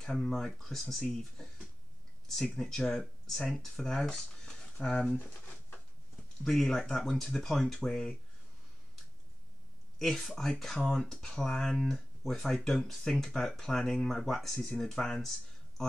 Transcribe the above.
Become my Christmas Eve signature scent for the house. Really like that one, to the point where if I can't plan, or if I don't think about planning my waxes in advance,